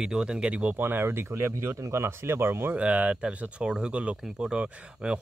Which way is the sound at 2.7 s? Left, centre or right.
Right.